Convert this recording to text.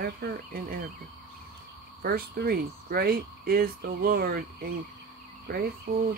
and ever. Verse 3. Great is the Lord, and grateful.